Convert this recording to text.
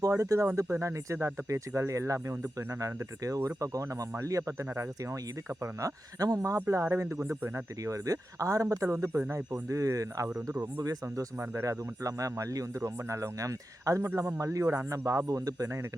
இப்போ அடுத்ததாக வந்து பார்த்தீங்கன்னா நிச்சயதார்த்த பேச்சுக்கள் எல்லாமே வந்து பார்த்தீங்கன்னா நடந்துட்டு இருக்கு. ஒரு பக்கம் நம்ம மல்லியை பற்றின ரகசியம் இதுக்கப்புறம் தான் நம்ம மாப்பிள்ளை அரவிந்துக்கு வந்து பார்த்தீங்கன்னா தெரிய வருது. ஆரம்பத்தில் வந்து பார்த்தீங்கன்னா இப்போ வந்து அவர் வந்து ரொம்பவே சந்தோஷமா இருந்தார். அது மட்டும் இல்லாமல் மல்லி வந்து ரொம்ப நல்லவங்க. அது மட்டும் இல்லாமல் மல்லியோட அண்ணன் பாபு வந்து பார்த்தீங்கன்னா எனக்கு